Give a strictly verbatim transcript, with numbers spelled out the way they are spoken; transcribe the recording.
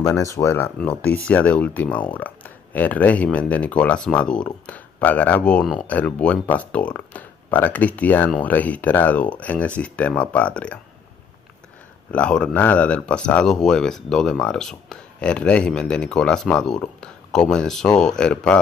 Venezuela, noticia de última hora. El régimen de Nicolás Maduro pagará bono El Buen Pastor para cristianos registrados en el sistema Patria. La jornada del pasado jueves dos de marzo, el régimen de Nicolás Maduro comenzó el pago.